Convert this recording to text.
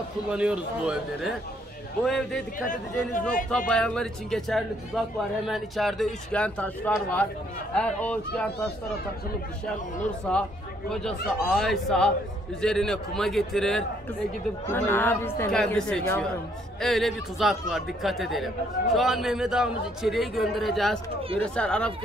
Kullanıyoruz bu evleri. Bu evde dikkat edeceğiniz nokta bayanlar için geçerli tuzak var. Hemen içeride üçgen taşlar var. Eğer o üçgen taşlara takılıp düşen olursa, kocası ağaysa üzerine kuma getirir ve gidip kumayı kendi seçiyor. Öyle bir tuzak var, dikkat edelim. Şu an Mehmet ağamızı içeriye göndereceğiz. Yöresel Arap.